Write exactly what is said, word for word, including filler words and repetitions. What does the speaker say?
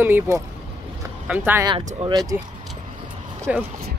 Me, but I'm tired already. So.